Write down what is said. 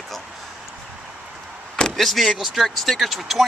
This vehicle stickers for